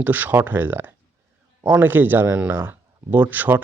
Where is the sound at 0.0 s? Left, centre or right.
Right.